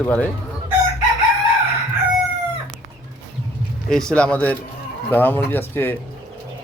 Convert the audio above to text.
পারে। এই ছিল আমাদের ব্রাহ্মা মুরগি আজকে।